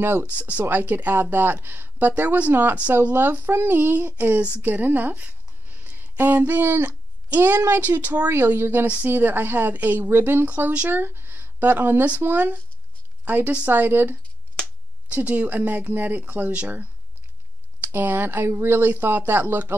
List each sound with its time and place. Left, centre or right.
0.2 s speech: right